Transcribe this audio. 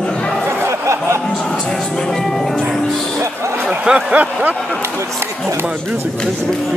My music tends to make people want to dance. My music tends to make